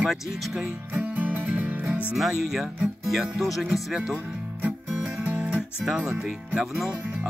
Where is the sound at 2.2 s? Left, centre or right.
Centre.